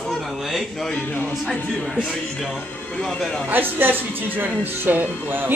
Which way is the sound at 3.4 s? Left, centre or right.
Right.